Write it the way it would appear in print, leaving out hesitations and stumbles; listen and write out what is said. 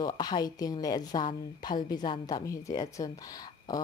Ahai teng le jan, phalbi jan dap ahi jeh a chun,